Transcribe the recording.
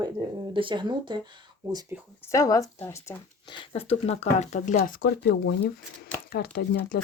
досягнути успіху. Все у вас вдасться. Наступна карта для скорпіонів. Карта дня для